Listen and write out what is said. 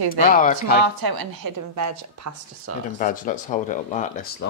The tomato and hidden veg pasta sauce. Hidden veg, let's hold it up like this, look.